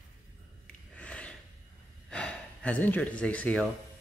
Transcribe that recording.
Has injured his ACL.